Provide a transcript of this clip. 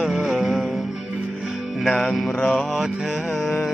นั่งรอเธอ